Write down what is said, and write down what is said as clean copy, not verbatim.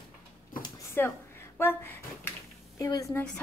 So, well, it was nice.